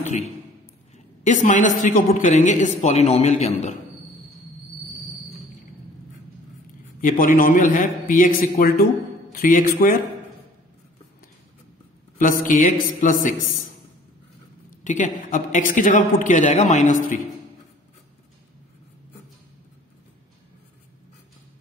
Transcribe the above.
3। इस -3 को पुट करेंगे इस पॉलिनोमियल के अंदर। ये पॉलिनोमियल है px equal to 3x square plus kx plus 6, ठीक है। अब x की जगह पुट किया जाएगा -3।